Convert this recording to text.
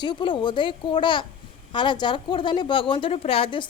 చూపులో ఉదయ్ కూడా అలా జరగకూడదని భగవంతుడు ప్రార్థిస్తున్నాడు.